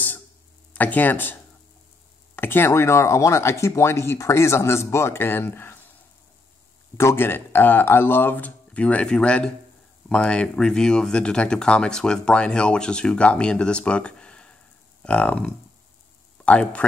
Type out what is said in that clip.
I can't really know. I keep wanting to heap praise on this book, and go get it. I loved, if you read my review of the Detective Comics with Brian Hill, which is who got me into this book. I